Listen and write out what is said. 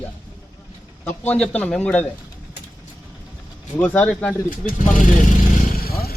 తప్పు అని చెప్తున్నాం మేము కూడా అదే. ఇంకోసారి ఇట్లాంటి పిచ్చి పిచ్చి పనులు చేయొద్దు.